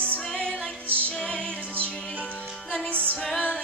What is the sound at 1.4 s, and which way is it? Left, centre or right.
Music, left.